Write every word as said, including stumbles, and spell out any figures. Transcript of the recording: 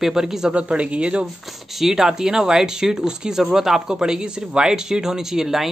Paper की ज़रूरत पड़ेगी। ये जो शीट आती है ना वाइट शीट, उसकी ज़रूरत आपको पड़ेगी। सिर्फ वाइट शीट होनी चाहिए, लाइन।